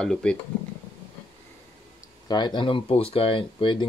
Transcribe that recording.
Lupit. Kahit anong post, kaya pwedeng.